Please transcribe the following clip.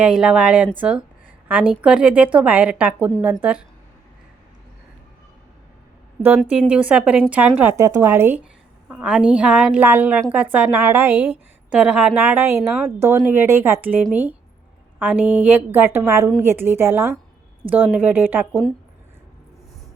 यायला वाळ्यांचं आणि कर्रे देतो बाहेर टाकून नंतर. 2-3 दिवसापर्यंत छान राहतात वाळे. आणि हा लाल रंगाचा नाडा आहे, तर हा नाडा आहे ना, 2 वेढे घातले मी आणि एक गाठ मारून घेतली त्याला 2 वेढे टाकून.